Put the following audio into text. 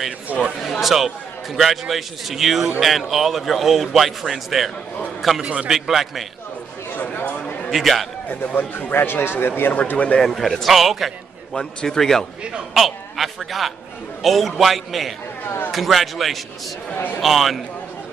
For. So congratulations to you and all of your old white friends there, coming from a big black man. You got it. And then one congratulations at the end. We're doing the end credits. Oh, okay. 1, 2, 3, go. Oh, I forgot. Old white man. Congratulations on.